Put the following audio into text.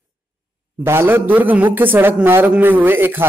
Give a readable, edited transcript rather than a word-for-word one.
बालोद दुर्ग मुख्य सड़क मार्ग में हुए एक